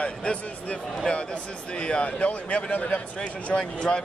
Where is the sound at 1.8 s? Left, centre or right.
Left.